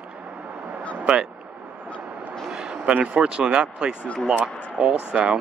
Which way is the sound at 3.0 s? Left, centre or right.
Right.